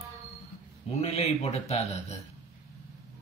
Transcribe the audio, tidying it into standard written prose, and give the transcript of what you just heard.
முன்னிலைப்படுத்தாதது.